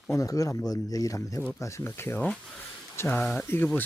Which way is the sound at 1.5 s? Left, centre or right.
Left.